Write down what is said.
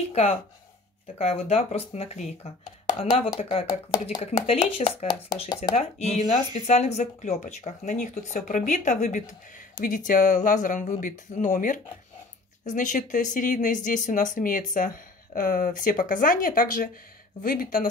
Такая вот, да, просто наклейка. Она вот такая, как вроде как металлическая, слышите, да? И на специальных заклепочках. На них тут все пробито, выбит, видите, лазером выбит номер. Значит, серийный здесь у нас имеется все показания, также выбито.